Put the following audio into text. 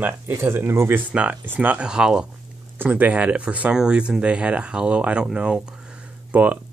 Because in the movie it's not hollow. Like they had it for some reason, they had it hollow. I don't know, but.